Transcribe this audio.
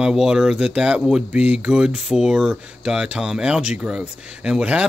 My water, that would be good for diatom algae growth. And what happened